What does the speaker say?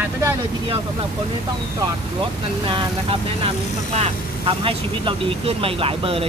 ไม่ได้เลยทีเดียวสำหรับคนที่ต้องจอดรถนานๆนะครับ แนะนำนี้มากๆทำให้ชีวิตเราดีขึ้นมาอีกหลายเบอร์เลย